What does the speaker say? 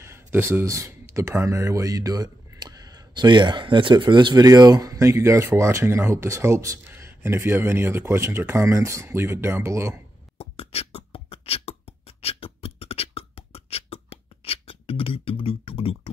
This is the primary way you do it. So yeah, that's it for this video. Thank you guys for watching, and I hope this helps. And if you have any other questions or comments, leave it down below.